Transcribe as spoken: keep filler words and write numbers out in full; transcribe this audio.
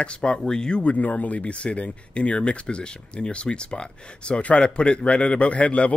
Spot where you would normally be sitting in your mix position, in your sweet spot. So try to put it right at about head level.